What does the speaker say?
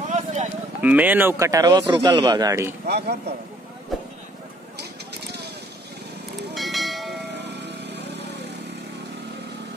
Main और कटरवा पर रुकल बा गाड़ी।